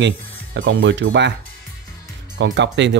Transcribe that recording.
Là còn 10 triệu 3. Còn cọc tiền thì.